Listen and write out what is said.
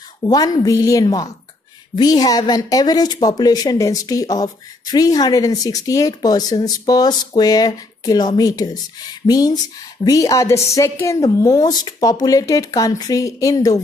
1 billion mark. We have an average population density of 368 persons per square kilometers. Means we are the second most populated country in the